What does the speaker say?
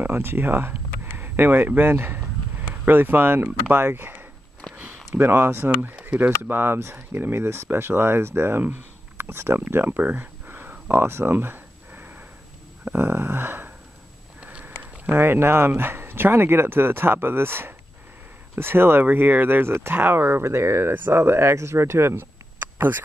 On Cheaha. Anyway, been really fun. Bike been awesome. Kudos to Bob's getting me this Specialized Stumpjumper. Awesome. All right, now I'm trying to get up to the top of this hill over here. There's a tower over there. I saw the access road to it. Looks